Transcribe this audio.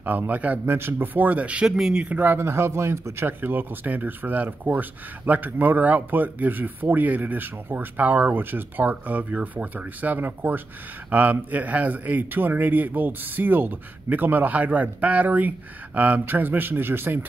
Like I've mentioned before, that should mean you can drive in the HOV lanes, but check your local standards for that, of course. Electric motor output gives you 48 additional horsepower, which is part of your 437, of course. It has a 288 volt sealed nickel metal hydride battery. Transmission is your same